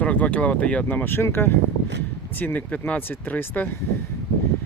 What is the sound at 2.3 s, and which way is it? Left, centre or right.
Speech, left.